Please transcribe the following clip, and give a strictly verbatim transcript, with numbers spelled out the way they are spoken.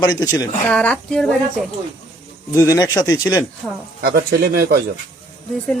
বাড়িতে ছিলেন? তার আত্মীয়র বাড়িতে। দুজন একসাথেই ছিলেন? হ্যাঁ। আপনার ছেলে মেয়ে কয়জন? দুই ছেলে।